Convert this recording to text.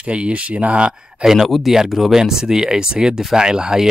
Iyo Shiinaha ayna u diyaar garoobeen sidii ay isaga difaaci lahaayeen.